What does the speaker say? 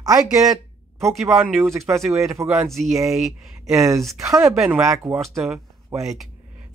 I get it, Pokemon news, especially related to Pokemon ZA, is kind of been lackluster. Like,